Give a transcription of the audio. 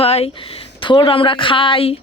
হয়, থোড় আমরা খাই।